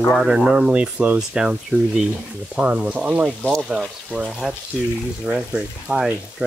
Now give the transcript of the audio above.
Water normally flows down through the pond. So unlike ball valves, where I had to use a Raspberry Pi